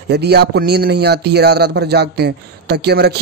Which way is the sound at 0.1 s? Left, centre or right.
Right.